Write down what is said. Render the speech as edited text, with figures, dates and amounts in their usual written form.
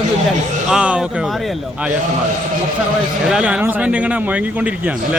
ആ, ഓക്കെ. മാറിയല്ലോ. ആ, യെസ്, മാറി. ഏതായാലും അനൗൺസ്മെന്റ് ഇങ്ങനെ മുഴങ്ങിക്കൊണ്ടിരിക്കുകയാണ് അല്ലേ?